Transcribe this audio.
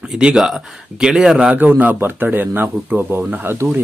ಇದೀಗ ಗೆಳೆಯ ರಾಘವ್ನ ಬರ್ತಡೆಯನ್ನ, ಹುಟ್ಟುಹಬ್ಬವನ್ನ ಅದ್ದೂರಿ.